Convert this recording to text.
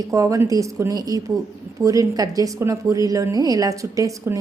కోవను తీసుకుని ఈ పూరిని కట్ చేసుకున్న పూరీలోని ఇలా చుట్టేసుకుని.